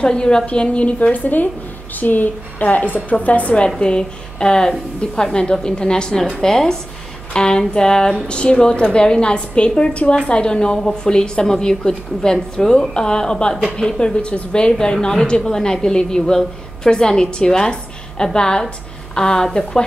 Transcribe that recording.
European University. She is a professor at the Department of International Affairs, and she wrote a very nice paper to us. I don't know, hopefully some of you could went through about the paper, which was very, very knowledgeable, and I believe you will present it to us about the question.